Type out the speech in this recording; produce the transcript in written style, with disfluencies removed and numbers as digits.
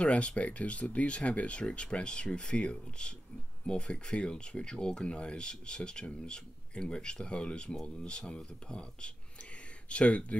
Another aspect is that these habits are expressed through fields, morphic fields, which organize systems in which the whole is more than the sum of the parts. So the